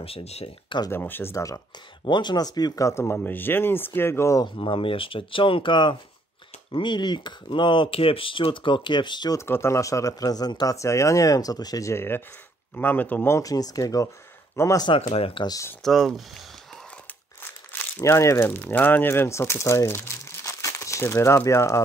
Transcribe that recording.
Się dzisiaj, każdemu się zdarza. Łączy nas piłka, to mamy Zielińskiego, mamy jeszcze Cionka, Milik, no kiepściutko, kiepściutko ta nasza reprezentacja, ja nie wiem, co tu się dzieje. Mamy tu Mączyńskiego, no masakra jakaś, to ja nie wiem, co tutaj się wyrabia,